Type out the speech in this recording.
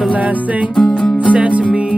The last thing you said to me.